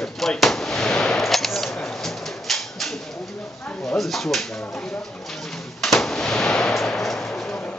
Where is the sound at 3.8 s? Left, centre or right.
Centre.